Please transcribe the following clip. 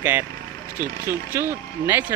កតខ្ជូតខ្ជូតខ្ជូត។